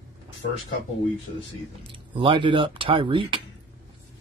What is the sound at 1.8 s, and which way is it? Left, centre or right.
Speech, right.